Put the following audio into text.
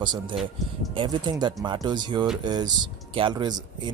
पसंद है। Everything that matters here is calories in.